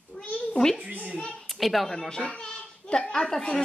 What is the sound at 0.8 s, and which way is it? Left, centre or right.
Speech, right.